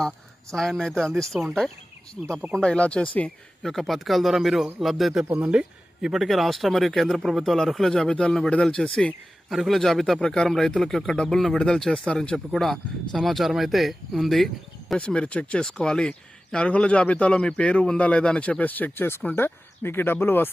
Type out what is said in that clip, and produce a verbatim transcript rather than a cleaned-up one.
సాయాన్ని అయితే అందిస్తూ ఉంటాయి. తప్పకుండా ఇలా చేసి ఈ యొక్క పథకాల ద్వారా మీరు లబ్ధి అయితే పొందండి. ఇప్పటికే రాష్ట్ర మరియు కేంద్ర ప్రభుత్వాలు అర్హుల జాబితాలను విడుదల చేసి అర్హుల జాబితా ప్రకారం రైతులకు యొక్క డబ్బులను విడుదల చేస్తారని చెప్పి కూడా సమాచారం అయితే ఉంది. చెప్పేసి మీరు చెక్ చేసుకోవాలి. ఈ అర్హుల జాబితాలో మీ పేరు ఉందా లేదా అని చెప్పేసి చెక్ చేసుకుంటే మీకు ఈ డబ్బులు వస్తాయి.